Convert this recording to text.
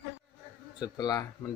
Setelah.